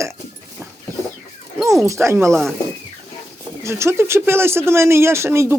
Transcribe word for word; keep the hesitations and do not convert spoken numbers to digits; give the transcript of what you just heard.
Ну, встань, мала. Каже, чого ти вчепилася до мене, я ще не йду.